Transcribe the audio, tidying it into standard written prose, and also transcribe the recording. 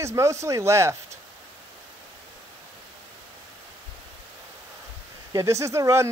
It's mostly left. Yeah, this is the run.